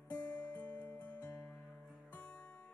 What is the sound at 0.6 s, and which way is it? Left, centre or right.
Music, centre.